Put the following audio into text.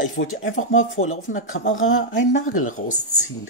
Ich wollte einfach mal vor laufender Kamera einen Nagel rausziehen.